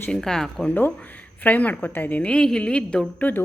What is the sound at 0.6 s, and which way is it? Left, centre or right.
A woman's voice, centre.